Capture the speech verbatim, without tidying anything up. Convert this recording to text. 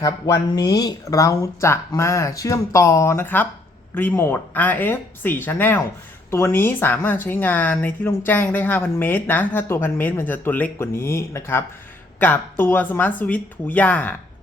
ครับวันนี้เราจะมาเชื่อมต่อนะครับรีโมท RF สี่ Channel ตัวนี้สามารถใช้งานในที่โล่งแจ้งได้ ห้าพัน เมตรนะ ถ้าตัว พัน เมตรมันจะตัวเล็กกว่านี้นะครับ กับตัว Smart Switch Tuya.